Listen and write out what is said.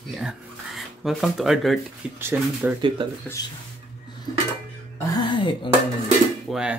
Yan. Welcome to our dirty kitchen. Dirty talaga siya. Ay,